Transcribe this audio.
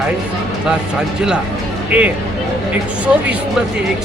સાયન્સમાં સાંચલા એ 120માંથી.